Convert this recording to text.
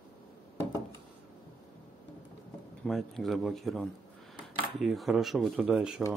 Маятник заблокирован. И хорошо бы туда еще.